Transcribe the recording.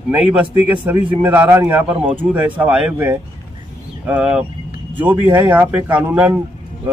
नई बस्ती के सभी जिम्मेदारान यहाँ पर मौजूद है, सब आए हुए हैं। जो भी है यहाँ पे कानूनन।